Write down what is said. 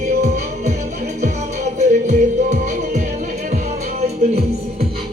में बह जावा, तेरे खेतों में लहरावा इतनी।